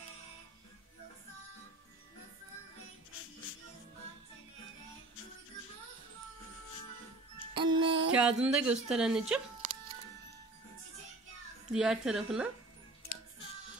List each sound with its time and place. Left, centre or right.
7.3 s music: centre
8.1 s speech: centre
11.7 s speech: centre